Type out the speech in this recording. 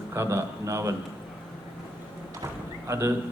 കഥ, നോവൽ, അത്.